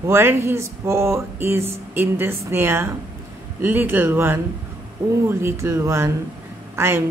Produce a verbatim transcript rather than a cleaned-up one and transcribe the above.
Where his paw is in the snare, little one, O little one, I am.